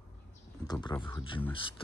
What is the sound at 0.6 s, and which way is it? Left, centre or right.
Speech, centre.